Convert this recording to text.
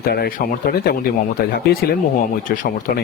রায়ের সমর্থনে, তেমনি মমতা ঝাঁপিয়েছিলেন মহুয়া মৈত্রের সমর্থনে।